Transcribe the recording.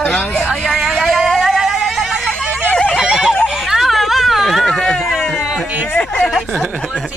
Ay, ay, ay, ay, ay, ay, ay, ay, ay, ay, ay, ay. Esto es un coche.